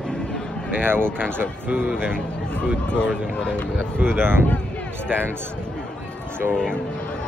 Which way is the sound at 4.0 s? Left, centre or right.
Right.